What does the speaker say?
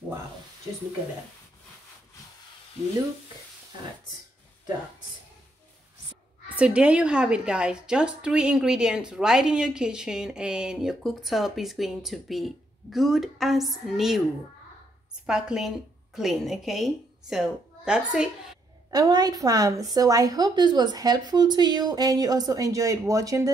Wow, just look at that. Look at that. So there you have it, guys. Just 3 ingredients right in your kitchen, and your cooktop is going to be good as new, sparkling clean. Okay, so that's it. All right, fam, so I hope this was helpful to you and you also enjoyed watching this.